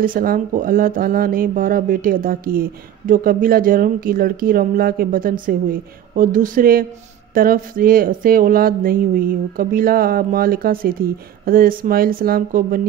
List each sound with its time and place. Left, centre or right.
0.0 s speech: right